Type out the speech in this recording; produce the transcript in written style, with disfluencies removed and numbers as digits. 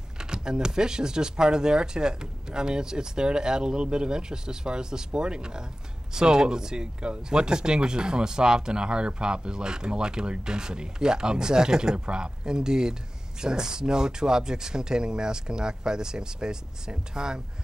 And the fish is just part of there to, I mean, it's there to add a little bit of interest as far as the sporting contingency goes. What distinguishes it from a soft and a harder prop is like the molecular density of the particular prop. Indeed. Since no two objects containing mass can occupy the same space at the same time.